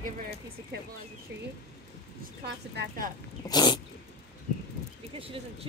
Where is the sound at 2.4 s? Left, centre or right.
Right.